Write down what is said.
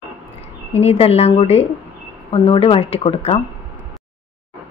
ഇനി ഇതെല്ലാം കൂടി ഒന്നുകൂടി വഴറ്റി കൊടുക്കാം.